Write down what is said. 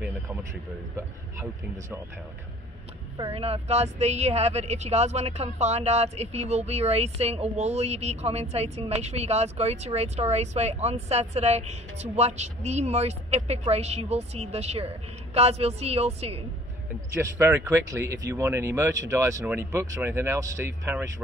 Be in the commentary booth, but hoping there's not a power cut. Fair enough. Guys, there you have it. If you guys want to come find out if he will be racing or will he be commentating, make sure you guys go to Red Star Raceway on Saturday to watch the most epic race you will see this year. Guys, we'll see you all soon. And just very quickly, if you want any merchandise or any books or anything else, Steve Parish.